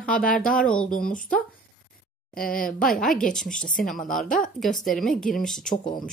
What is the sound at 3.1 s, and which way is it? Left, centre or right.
Speech, centre.